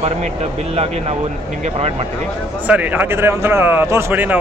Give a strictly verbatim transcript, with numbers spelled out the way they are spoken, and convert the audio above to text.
Permit bill ಆಗಲಿ ನಾವು ನಿಮಗೆ ಪ್ರೊವೈಡ್ ಮಾಡ್ತೀವಿ. ಸರಿ, ಹಾಗಿದ್ರೆ ಒಂದ್ಸಲ ತೋರಿಸ್ಬಿಡಿ ನಾವು.